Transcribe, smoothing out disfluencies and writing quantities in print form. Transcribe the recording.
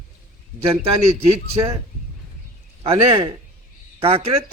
જનતાની જીત છે અને કાંકરેજ.